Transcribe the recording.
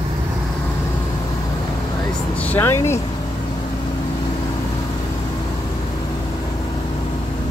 Nice and shiny.